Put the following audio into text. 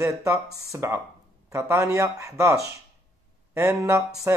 زيتا 7، كاتانيا 11، إنا 0.